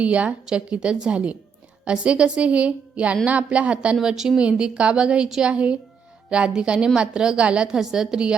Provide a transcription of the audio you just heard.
रिया चकितच झाली. असे कसे हे? यांना आपल्या हातांवरची मेहंदी का बघायची आहे? राधिकाने मात्र गालात हसत रिया.